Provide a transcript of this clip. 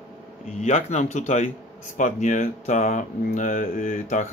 Jak nam tutaj spadnie ta